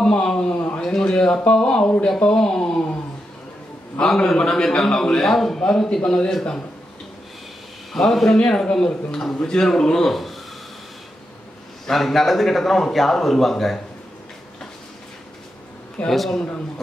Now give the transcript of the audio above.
அம்மா, என்னுடைய அப்பாவும் அவருடைய அப்பாவும் பாகப்பிரிவினை பண்ணாமே இருக்காங்களா அவங்களே? பாகத்தி பண்ணதே இருக்காங்க. பாகப்பிரிவினையே நடக்காம இருக்கு. அந்த பிரிட்ஜு தானே கொடுக்கணும். நாளைக்கு நல்லது கெட்டதுன்னா உனக்கு யார் வருவாங்க? யாரும் வர மாட்டாங்கம்மா.